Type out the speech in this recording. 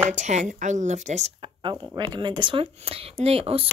Out of 10. I love this. I'll recommend this one. And I also